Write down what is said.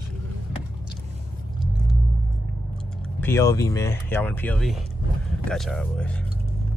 POV, man. Y'all want POV? Got y'all, boys.